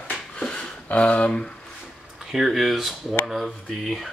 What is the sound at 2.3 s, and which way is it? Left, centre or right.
Speech, centre.